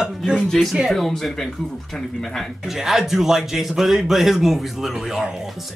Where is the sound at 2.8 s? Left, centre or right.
Centre.